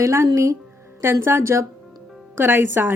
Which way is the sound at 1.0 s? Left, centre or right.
Right.